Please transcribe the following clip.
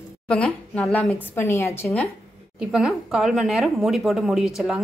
இப்போங்க நல்லா மிக்ஸ் பண்ணியாச்சுங்க. இப்போங்க 1/4 மணி நேரம் மூடி போட்டு மூடி வச்சிடலாங்க.